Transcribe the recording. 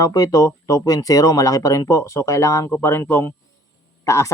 Po ito, 2.0, malaki pa rin po. So kailangan ko pa rin pong taasan.